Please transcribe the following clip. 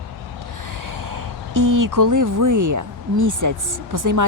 І коли ви місяць позаймаєтеся